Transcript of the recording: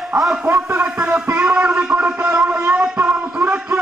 ആ കൂട്ടുകെട്ടിന് തീരെഴുതി കൊടുക്കാനുള്ള ഏറ്റവും സുരക്ഷിത.